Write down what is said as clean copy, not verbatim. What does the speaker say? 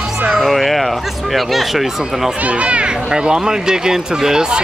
So Oh yeah. Yeah, we'll show you something else new. All right, well, I'm going to dig into this.